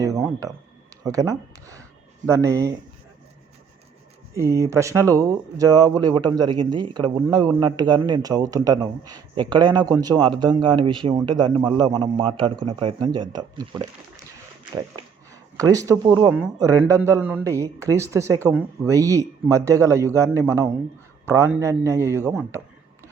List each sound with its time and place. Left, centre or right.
1.0 s speech: centre
4.4 s a man's voice: centre
14.9 s speech: centre